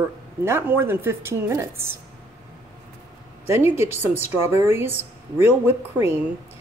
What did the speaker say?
Not more than 15 minutes. Then you get some strawberries, real whipped cream.